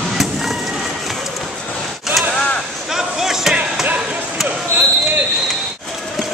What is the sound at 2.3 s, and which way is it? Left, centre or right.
Whip, left.